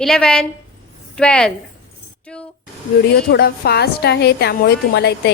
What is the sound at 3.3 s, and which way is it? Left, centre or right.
A woman's voice, left.